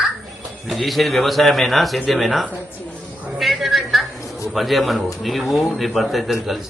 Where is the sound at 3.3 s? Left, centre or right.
Centre.